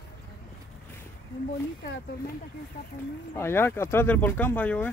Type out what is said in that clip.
Bien bonita la tormenta que está poniendo. Allá atrás del volcán va a llover.